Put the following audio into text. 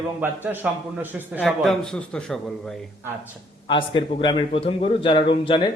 এবং বাচ্চা সম্পূর্ণ সুস্থ সবল। একদম সুস্থ সবল ভাই। আচ্ছা, আজকের প্রোগ্রামের প্রথম গরু, যারা রমজানের।